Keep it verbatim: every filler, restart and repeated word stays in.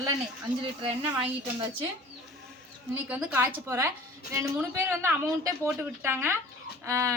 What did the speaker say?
நல்லெண்ணெய் அஞ்சு லிட்டர் எண்ணெய் வாங்கிட்டு வந்தாச்சு. இன்னைக்கு வந்து காய்ச்ச போகிறேன். ரெண்டு மூணு பேர் வந்து அமௌண்ட்டே போட்டு விட்டுட்டாங்க.